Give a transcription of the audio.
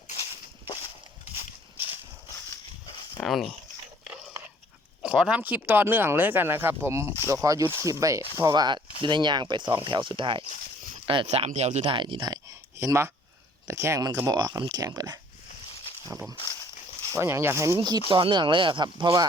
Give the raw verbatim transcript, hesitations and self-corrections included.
เอานี่ ขอทำคลิปต่อเนื่องเลยกันนะครับ ผมเดี๋ยวขอหยุดคลิปไว้เพราะว่าได้ย่างไปสองแถวสุดท้าย เออสามแถวสุดท้ายที่ไทยเห็นปะแต่แข้งมันก็บ่ออกมันแข็งไปแล้ว ครับผม เพราะอย่างอยากให้มีคลิปต่อเนื่องเลยอะครับ เพราะว่า